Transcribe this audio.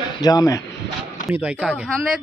जाम है। नहीं तो आई का हम एक।